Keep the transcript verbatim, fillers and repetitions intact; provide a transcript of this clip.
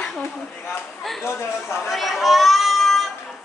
สวัสดีครับโยเจอกันเสาร์หน้า สวัสดีครับ